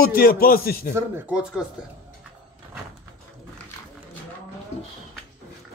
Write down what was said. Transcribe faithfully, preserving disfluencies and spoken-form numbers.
Kutije plastične. Crne, kockaste.